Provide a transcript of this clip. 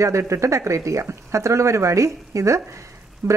അതിട്ടിട്ട് decorate ചെയ്യാം. അത്രയുള്ള പരിപാടി. ഇത്.